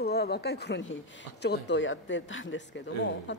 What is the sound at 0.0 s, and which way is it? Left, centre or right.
Speech, left.